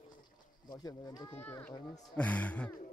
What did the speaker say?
Da kjenner jeg igjen på konkurrentene hennes.